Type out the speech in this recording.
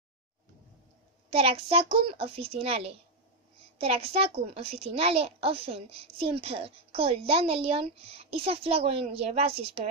Taraxacum officinale. Taraxacum officinale, often simply called dandelion, is a flowering herbaceous.